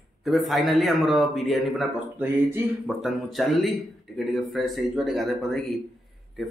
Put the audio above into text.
ତେବେ ଫାଇନାଲି ଆମର ବିରିୟାନୀ ବନା ପ୍ରସ୍ତୁତ ହେଇଯାଇଛି। ବର୍ତ୍ତମାନ ମୁଁ ଚାଲିଲି, ଟିକେ ଟିକେ ଫ୍ରେଶ୍ ହେଇଯିବା, ଟିକେ ଗାଧୋଇ ପାଧେଇକି। ଟିକେ।